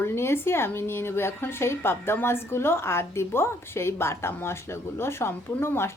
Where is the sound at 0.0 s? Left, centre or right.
Left.